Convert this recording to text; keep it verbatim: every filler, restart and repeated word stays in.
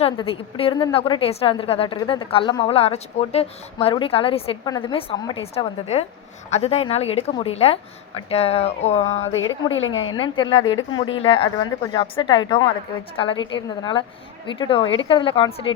இருந்தது. இப்படி இருந்திருந்தா கூட டேஸ்ட்டாக இருந்திருக்காதாட்டு இருக்குது. அந்த கடல மாவெல்லாம் அரைச்சி போட்டு மறுபடியும் கலரி செட் பண்ணதுமே செம்ம டேஸ்ட்டாக வந்தது. அதுதான் என்னால் எடுக்க முடியல. பட் அது எடுக்க முடியலைங்க, என்னன்னு தெரியல, அது எடுக்க முடியல. அது வந்து கொஞ்சம் அப்செட் ஆகிட்டோம். அதுக்கு வச்சு கலரிட்டே இருந்ததுனால விட்டுட்டோம். எடுக்கிறதுல கான்சன்ட்ரேட்.